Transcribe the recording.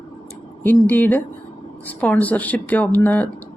Indeed sponsorship job.